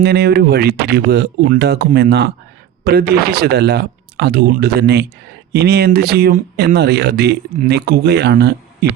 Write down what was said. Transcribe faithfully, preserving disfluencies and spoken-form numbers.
ഇങ്ങനെയൊരു വഴിത്തിരിവ് ഉണ്ടാക്കുമെന്ന പ്രതീക്ഷിച്ചതല്ല. അതുകൊണ്ട് തന്നെ ഇനി എന്ത് ചെയ്യും എന്നറിയാതെ നിൽക്കുകയാണ്.